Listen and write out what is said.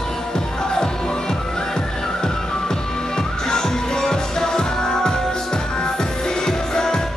Just shoot for the stars. If it feels like.